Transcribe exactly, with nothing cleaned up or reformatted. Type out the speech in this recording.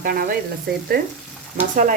மக்கானாவை இதில் சேர்த்து மசாலா.